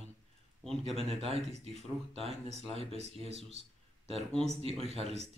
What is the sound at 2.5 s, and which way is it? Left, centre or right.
Speech, centre.